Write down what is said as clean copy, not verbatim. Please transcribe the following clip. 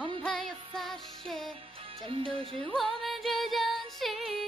王牌要发泄，战斗是我们倔强气。